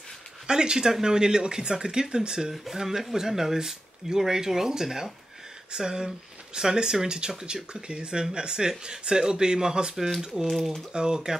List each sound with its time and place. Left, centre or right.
0.5 s speech: right
2.5 s speech: centre; by 11.3 s right